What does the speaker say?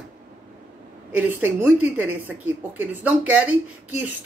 Eles têm muito interesse aqui, porque eles não querem que